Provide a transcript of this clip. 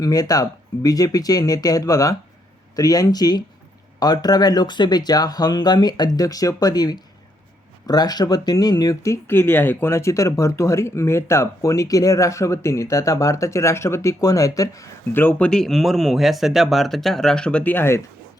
मेहताब बीजेपीचे नेते आहेत बघा. तर यांची 18व्या लोकसभेच्या हंगामी अध्यक्षपदी राष्ट्रपतींनी नियुक्ती केली आहे. कोणाची? तर भर्तृहरी मेहताब. कोणी केले आहे? राष्ट्रपतींनी. तर आता भारताचे राष्ट्रपती कोण आहेत? तर द्रौपदी मुर्मू ह्या सध्या भारताच्या राष्ट्रपती आहेत.